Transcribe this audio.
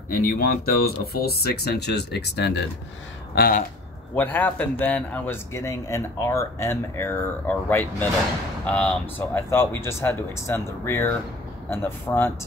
And you want those a full 6 inches extended. What happened then, I was getting an RM error, or right middle. So I thought we just had to extend the rear and the front.